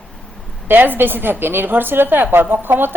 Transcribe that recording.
Dash বেশি থাকে, নির্ভরশীলতা, কর্মক্ষমতা।